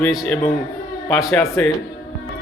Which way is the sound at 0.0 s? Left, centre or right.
Centre.